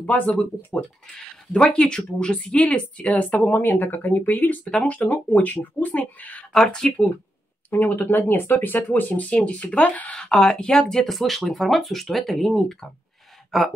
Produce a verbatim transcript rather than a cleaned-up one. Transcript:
Базовый уход. Два кетчупа уже съели с, с того момента, как они появились, потому что, ну, очень вкусный. Артикул у него тут на дне сто пятьдесят восемь семьдесят два. А я где-то слышала информацию, что это лимитка.